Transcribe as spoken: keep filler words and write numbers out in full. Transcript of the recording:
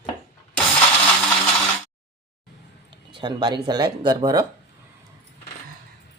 छान बारीक झाला आहे गरभरं.